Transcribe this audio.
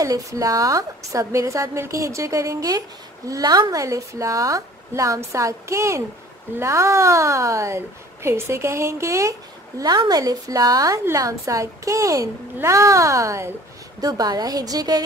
अलिफ ला, सब मेरे साथ मिलके हिज्जे करेंगे। लाम अलिफ ला, लाम साकिन, लाल। फिर से कहेंगे लाम अलिफ ला, लाम साकिन, लाल। दोबारा हिज्जे करेंगे।